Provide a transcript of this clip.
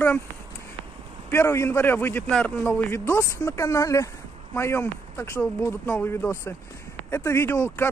1 января выйдет, наверное, новый видос на канале моем, так что будут новые видосы. Это видео.